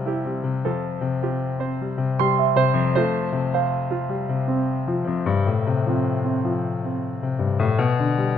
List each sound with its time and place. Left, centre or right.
2.5 s music: centre
5.1 s music: centre
7.6 s music: centre